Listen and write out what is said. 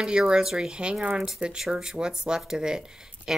To your rosary, hang on to the church, what's left of it.